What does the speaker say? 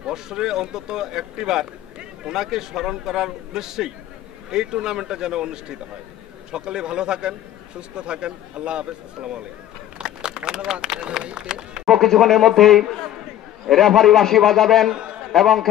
বৎসরে অন্তত একটিবার ওনাকে স্মরণ করার উদ্দেশ্যেই এই টুর্নামেন্টটা যেন অনুষ্ঠিত হয়। সকলে ভালো থাকেন, সুস্থ থাকেন। আল্লাহ হাফেজ। আসসালামু আলাইকুম। ধন্যবাদ। কিছুক্ষণের মধ্যেই রেফারি বাঁশি বাজাবেন এবং।